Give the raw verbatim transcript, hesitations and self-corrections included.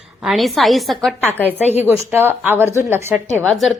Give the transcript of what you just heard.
आणि साई सकट टाकायचं, ही गोष्ट आवर्जून लक्षात ठेवा. जर.